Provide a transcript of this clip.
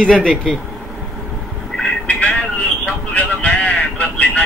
चीजें देखी? میں سب تو زیادہ میں انٹرسٹ لینا۔